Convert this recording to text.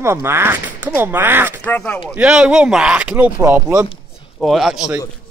Come on, Mark. Come on, Mark. Grab that one. Yeah, I will, Mark. No problem. All right, actually.